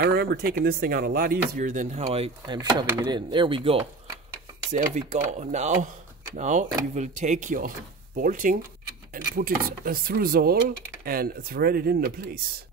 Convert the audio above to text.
I remember taking this thing out a lot easier than how I'm shoving it in. There we go. There we go. Now you will take your bolting and put it through the hole and thread it into place.